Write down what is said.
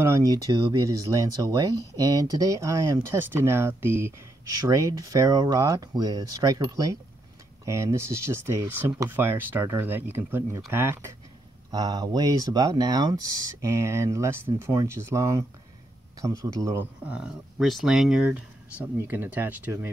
On YouTube, it is Lance Away, and today I am testing out the Schrade Ferro Rod with striker plate. And this is just a simple fire starter that you can put in your pack. Weighs about an ounce and less than 4 inches long. Comes with a little wrist lanyard, something you can attach to it.